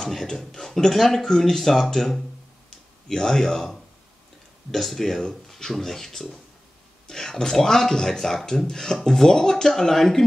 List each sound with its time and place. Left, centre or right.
0.0 s speech: centre